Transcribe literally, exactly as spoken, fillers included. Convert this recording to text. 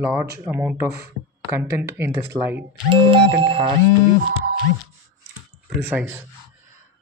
Large amount of content in the slide. The content has to be precise.